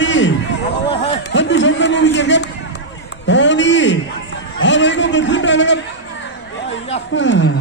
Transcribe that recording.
ท่านผู้ชมท่านผู้มีเกียรติครับ ตอนนี้ อะไรก็เกิดขึ้นได้แล้วครับ